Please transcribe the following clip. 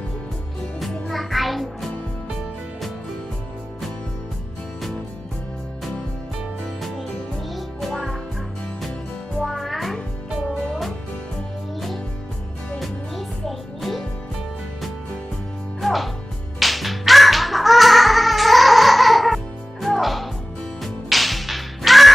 This is my eye. Ready? 1, 2, 3, ready, steady, go. Go.